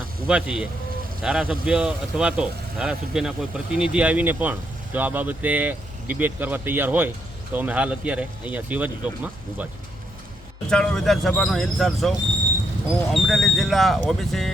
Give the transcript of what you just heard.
ઊભા છીએ. ધારાસભ્ય અથવા તો ધારાસભ્યના કોઈ પ્રતિનિધિ આવીને પણ જો આ બાબતે ડિબેટ કરવા તૈયાર હોય તો અમે હાલ અત્યારે અહીંયા શિવાજી ચોકમાં ઊભા છીએ. પંચાણું વિધાનસભાનો ઇન્ચાર્જ છું. હું અમરેલી જિલ્લા ઓબીસી.